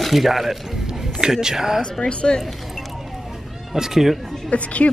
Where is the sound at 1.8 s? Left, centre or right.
Left.